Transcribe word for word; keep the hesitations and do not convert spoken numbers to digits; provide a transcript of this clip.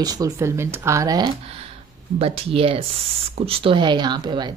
Wish fulfilment आ रहा है, but yes, कुछ तो है यहाँ पे भाई।